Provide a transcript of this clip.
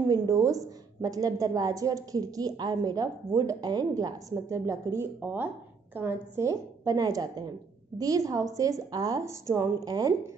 Windows मतलब दरवाजे और खिड़की are made of wood and glass, मतलब लकड़ी और कांच से बनाए जाते हैं। These houses are strong and